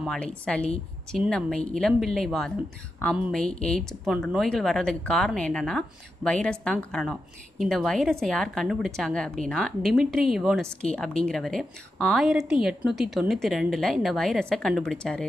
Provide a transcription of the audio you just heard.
காமாலை, சளி, சின்னம்மை, இளம்பிள்ளை வாதம், அம்மை, எய்ட்ஸ் போன்ற நோய்கள் வர்றதுக்கு காரணம் என்னென்னா வைரஸ் தான் காரணம். இந்த வைரஸை யார் கண்டுபிடிச்சாங்க அப்படின்னா டிமிட்ரி இவோனஸ்கி அப்படிங்கிறவர் 1892 இந்த வைரஸை கண்டுபிடிச்சாரு.